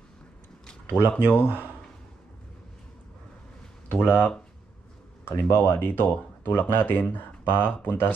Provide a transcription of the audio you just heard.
Tulak nyo. Tulak. Halimbawa dito, tulak natin papunta.